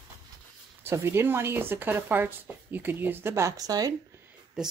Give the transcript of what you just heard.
So if you didn't want to use the cut aparts, you could use the back side. This